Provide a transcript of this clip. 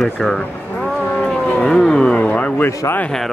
Sticker. Ooh, I wish I had.